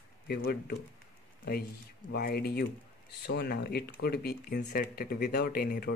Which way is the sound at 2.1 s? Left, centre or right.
Left.